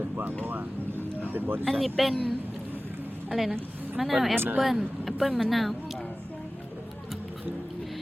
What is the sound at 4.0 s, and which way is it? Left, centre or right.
Speech, centre.